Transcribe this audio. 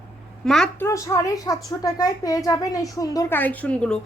মাত্র 750 টাকায় পেয়ে যাবেন এই সুন্দর কালেকশনগুলো।